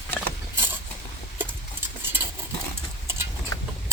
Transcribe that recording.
(no speech)